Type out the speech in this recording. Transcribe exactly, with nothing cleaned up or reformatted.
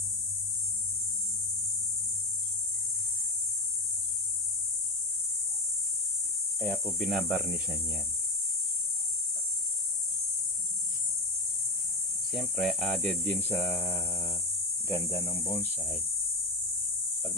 Kaya po binabarnisan yan. Siyempre, added din sa ganda ng bonsai. Pag